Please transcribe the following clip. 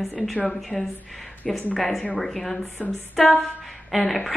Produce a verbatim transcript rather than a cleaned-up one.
This intro because we have some guys here working on some stuff, and I